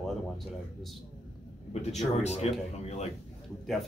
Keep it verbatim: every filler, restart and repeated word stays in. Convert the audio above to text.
Other ones that I was sure But did your heart skip? we were okay. I mean, you're like, Definitely.